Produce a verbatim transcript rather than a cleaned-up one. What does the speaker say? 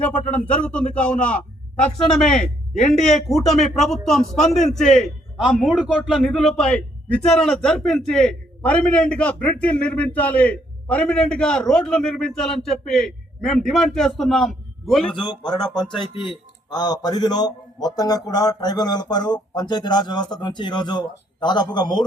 చేపట్టడం జరుగుతుంది. కావున తక్షణమే ఎన్డీఏ కూటమి ప్రభుత్వం స్పందించి ఆ మూడు కోట్ల నిధులపై విచారణ జరిపించి పర్మనెంట్ గా బ్రిడ్జి నిర్మించాలి, పర్మనెంట్ గా రోడ్లు నిర్మించాలని చెప్పి మేము డిమాండ్ చేస్తున్నాం. ఈరోజు బరడ పంచాయతీ ఆ, పరిధిలో మొత్తంగా కూడా ట్రైబల్ వెల్ఫేర్ పంచాయతీ రాజ్ వ్యవస్థ నుంచి ఈరోజు దాదాపుగా మూడు.